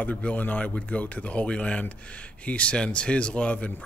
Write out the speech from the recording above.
Bill and I would go to the Holy Land. He sends his love and